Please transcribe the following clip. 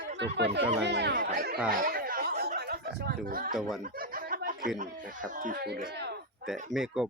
ทุกคนกำลังถ่ายภาพ ดูตะวัน ขึ้นนะครับที่ภูเรือแต่เมฆก็